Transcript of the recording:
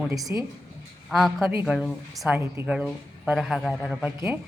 ಮೂಡಿಸಿ ಆ ಕವಿಗಳು, ಸಾಹಿತಿಗಳು, ಬರಹಗಾರರ ಬಗ್ಗೆ.